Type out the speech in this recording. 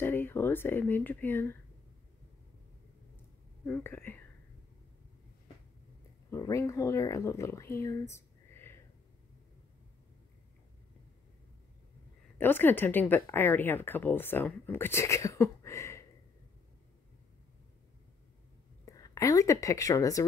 Steady Holosei, made in Japan. Okay. Little ring holder. I love little hands. That was kind of tempting, but I already have a couple, so I'm good to go. I like the picture on this.